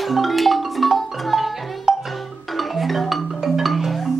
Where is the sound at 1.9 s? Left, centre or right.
Centre.